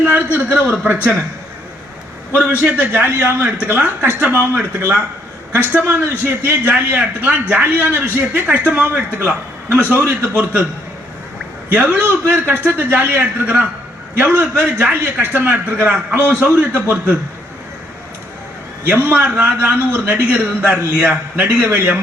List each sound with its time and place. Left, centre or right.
0.0 s a sound: right
0.3 s a man's voice: right
2.6 s a man's voice: right
11.7 s a man's voice: right
18.9 s a man's voice: right